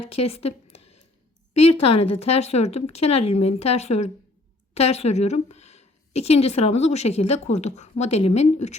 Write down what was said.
Kestim. Bir tane de ters ördüm. Kenar ilmeğini ters örüyorum. İkinci sıramızı bu şekilde kurduk. Modelimin 3.